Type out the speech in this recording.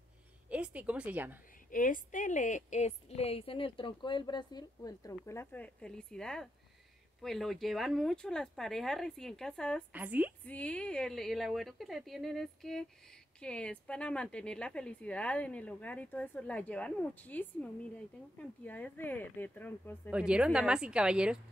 Este, ¿cómo se llama? Este le dicen el tronco del Brasil o el tronco de la felicidad. Pues lo llevan mucho las parejas recién casadas. ¿Ah, sí? Sí, el agüero que le tienen es que es para mantener la felicidad en el hogar y todo eso. La llevan muchísimo. Mira, ahí tengo cantidades de troncos. De ¿Oyeron, damas y caballeros?